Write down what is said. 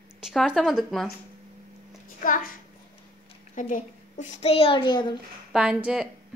Çıkartamadık mı? Çıkar. Hadi ustayı arayalım. Bence.